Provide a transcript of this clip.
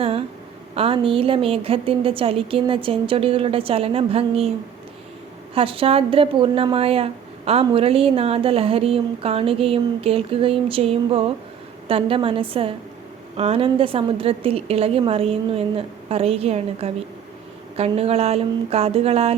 ആ നീലമേഘത്തിന്റെ ചലിക്കുന്ന ചെഞ്ചൊടികളുടെ ചലനഭംഗിയും ഹർഷാർദ്രപൂർണമായ ആ മുരളീനാദലഹരിയും കാണുകയും കേൾക്കുകയും ചെയ്യുമ്പോൾ തന്റെ മനസ്സ് ആനന്ദസമുദ്രത്തിൽ ഇളകി മറിയുന്നു എന്ന് പറയുകയാണ് കവി. കണ്ണുകളാലും കാതുകളാലും.